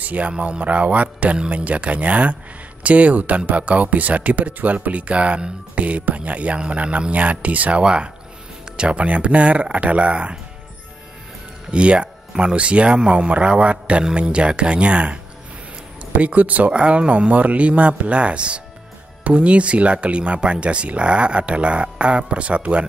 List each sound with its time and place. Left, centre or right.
0.0 s speech: right
7.8 s speech: right
11.7 s speech: right
16.7 s speech: right